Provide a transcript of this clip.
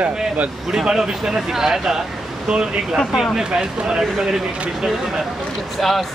Gudi Padwa wish करना सिखाया था, तो एक लास्ट में अपने फैंस को मराठी में अगर विश करना तो मैं।